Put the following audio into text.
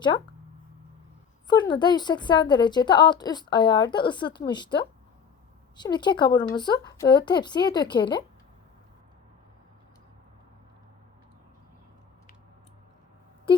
Fırını da 180 derecede alt üst ayarda ısıtmıştım. Şimdi kek hamurumuzu tepsiye dökelim.